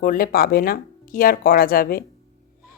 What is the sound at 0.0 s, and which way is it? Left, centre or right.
A woman's voice, left.